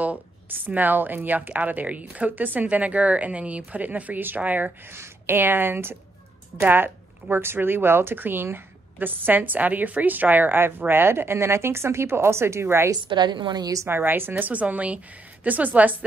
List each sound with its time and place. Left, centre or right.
0.0 s a woman's voice: right
4.9 s a woman's voice: right
12.9 s a woman's voice: right
13.8 s a woman's voice: right
14.3 s a woman's voice: right